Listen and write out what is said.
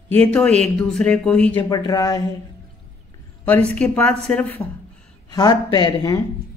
ये तो एक दूसरे को ही झपट रहा है और इसके पास सिर्फ हाथ पैर हैं।